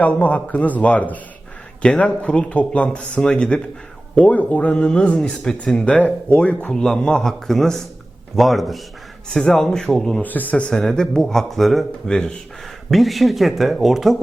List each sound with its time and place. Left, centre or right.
0.0 s speech: left
2.0 s speech: centre
4.1 s speech: left
6.7 s speech: centre
9.3 s speech: centre
10.2 s speech: left
10.9 s speech: centre
12.0 s speech: centre
12.9 s speech: centre